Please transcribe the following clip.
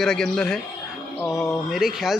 वगैरह के अंदर है और मेरे ख्याल।